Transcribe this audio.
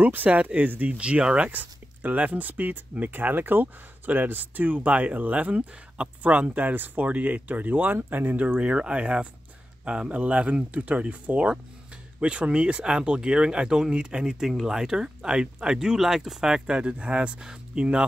Groupset is the GRX 11 speed mechanical, so that is 2x11. Up front that is 48-31, and in the rear I have 11 to 34, which for me is ample gearing. I don't need anything lighter. I do like the fact that it has enough